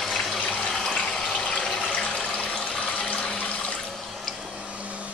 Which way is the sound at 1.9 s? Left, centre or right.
Centre.